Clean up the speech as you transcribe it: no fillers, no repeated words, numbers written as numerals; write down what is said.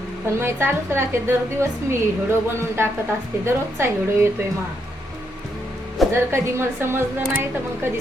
पण मग चालूच राहते, दर दिवस मी व्हिडिओ बनवून टाकत असते, दररोजचा व्हिडिओ येतोय मा. जर कधी मला समजलं नाही तर मग कधी.